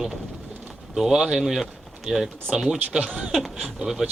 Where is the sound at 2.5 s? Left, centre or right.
Centre.